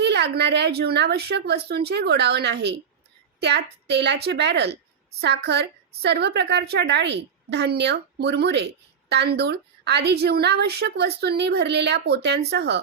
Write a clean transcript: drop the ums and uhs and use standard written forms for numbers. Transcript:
लागणाऱ्या जीवनावश्यक वस्तूंचे गोडाऊन आहे. त्यात तेलाचे बॅरल, साखर, सर्व प्रकारच्या डाळी, धान्य, मुरमुरे, तांदूळ आदी जीवनावश्यक वस्तूंनी भरलेल्या पोत्यांसह.